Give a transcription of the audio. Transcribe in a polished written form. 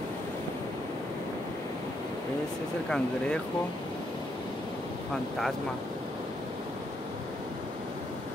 Ese es el cangrejo fantasma.